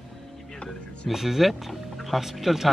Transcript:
This is it. Hospital time.